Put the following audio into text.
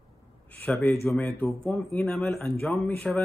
شب جمعه دوم این عمل انجام می شود.